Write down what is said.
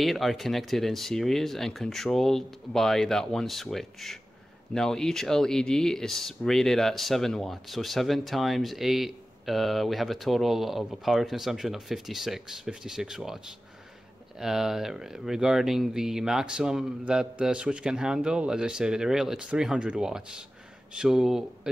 8 are connected in series and controlled by that one switch. Now each LED is rated at 7 watts. So 7 times 8, we have a total of a power consumption of 56 watts. Regarding the maximum that the switch can handle, as I said, the rail, it's 300 watts. So